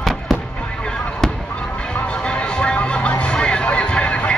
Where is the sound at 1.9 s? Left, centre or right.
Centre.